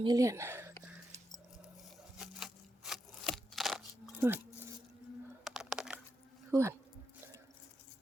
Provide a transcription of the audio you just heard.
มีเลียน เพื่อน เพื่อน